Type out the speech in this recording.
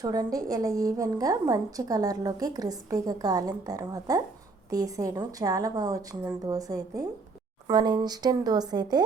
చూడండి, ఇలా ఈవెన్గా మంచి కలర్లోకి క్రిస్పీగా కాలిన తర్వాత తీసేయడం. చాలా బాగా వచ్చింది దోశ అయితే. మన ఇన్స్టెంట్ దోశ అయితే.